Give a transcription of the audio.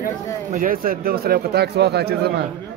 مجاهد صاحب دغه سره یو قطعه عکس واخله چې زما.